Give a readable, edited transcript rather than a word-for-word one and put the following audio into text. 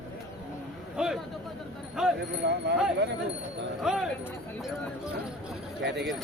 Category.